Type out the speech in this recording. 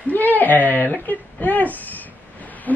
Yeah, look at this.